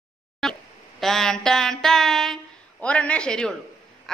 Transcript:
Tan tan tan. ഒരെണ്ണേ ശരിയുള്ളൂ.